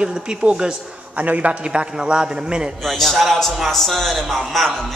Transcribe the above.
Give to the people? Because I know you're about to get back in the lab in a minute right now. Shout out to my son and my mama, man.